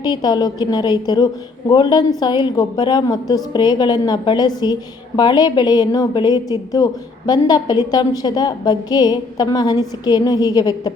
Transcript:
ತಾಲೂಕಿನ ರೈತರು golden soil ಗೊಬ್ಬರ ಮತ್ತು ಸ್ಪ್ರೇಗಳನ್ನು ಬಳಸಿ ಬಾಳೆ ಬೆಳೆಯನ್ನು ಬೆಳೆಯುತ್ತಿದ್ದು, ಬಂದ ಫಲಿತಾಂಶದ ಬಗ್ಗೆ ತಮ್ಮ ಅನಿಸಿಕೆಯನ್ನು ಹೀಗೆ ವ್ಯಕ್ತಪಡಿಸಿದ್ದಾರೆ.